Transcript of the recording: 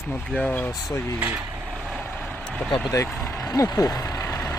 Для сої така буде як, ну, пух.